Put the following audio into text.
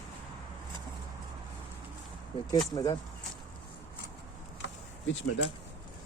Ve kesmeden, biçmeden.